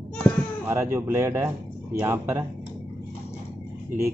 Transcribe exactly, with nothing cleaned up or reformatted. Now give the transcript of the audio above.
हमारा जो ब्लेड है यहाँ पर लीक।